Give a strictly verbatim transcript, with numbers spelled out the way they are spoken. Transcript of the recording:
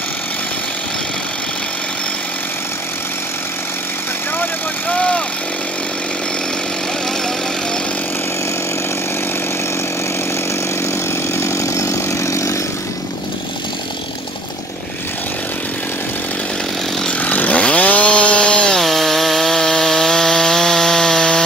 Ty brďo, nebo co?